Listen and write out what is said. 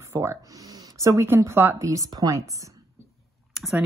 4. So we can plot these points. So I